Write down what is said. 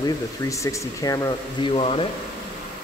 Leave the 360 camera view on it.